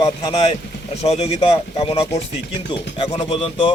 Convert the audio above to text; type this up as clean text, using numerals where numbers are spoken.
বা থানায় সহযোগিতা কামনা করছি, কিন্তু এখনও পর্যন্ত।